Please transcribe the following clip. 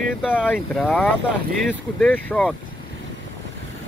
A entrada, risco de choque.